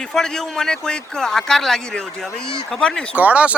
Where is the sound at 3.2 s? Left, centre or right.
Right.